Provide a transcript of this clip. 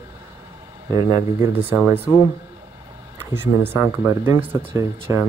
Ir netgi girdisi ant laisvų. Išmini sankabą ir dingsta, tai čia.